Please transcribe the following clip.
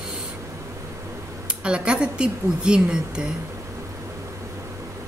Αλλά κάθε τι που γίνεται.